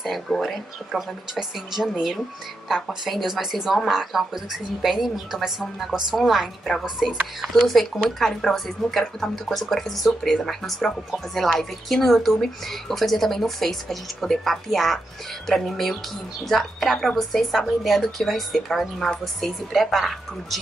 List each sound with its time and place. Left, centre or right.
0.0 s a woman's voice: centre